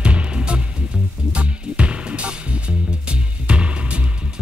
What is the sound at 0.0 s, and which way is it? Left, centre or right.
Music, right.